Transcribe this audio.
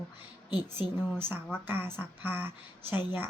isino sāvakā sabbā jaya